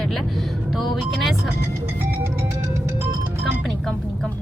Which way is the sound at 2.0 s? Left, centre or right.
Right.